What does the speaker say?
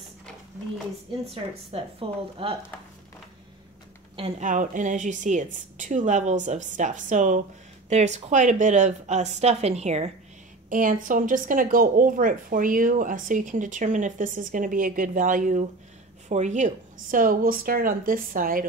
These inserts that fold up and out, and as you see, it's two levels of stuff. So there's quite a bit of stuff in here. And so I'm just going to go over it for you so you can determine if this is going to be a good value for you. So we'll start on this side.